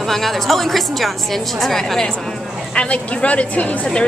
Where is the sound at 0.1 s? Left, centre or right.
Centre.